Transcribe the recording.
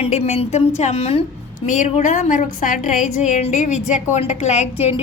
అండి మెంతం చామన్. మీరు కూడా మరి ఒకసారి ట్రై చేయండి. విజయక్క వంటకు లైక్ చేయండి.